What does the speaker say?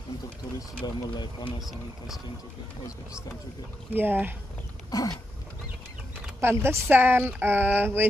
Untuk turis sudah mulai panas ini Tashkent juga, Uzbekistan juga. Ya. Pantesan.